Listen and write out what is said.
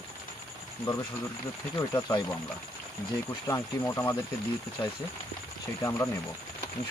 দরবেশ হুজুরদের থেকে ওইটা চাইবো আমরা, যে 21টা আংটি মোট আমাদেরকে দিতে চাইছে সেটা আমরা নেব।